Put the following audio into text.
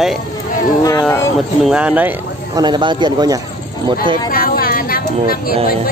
Đấy, một nùng an đấy. Con này là bao nhiêu tiền cô nhỉ? Một thép. Một.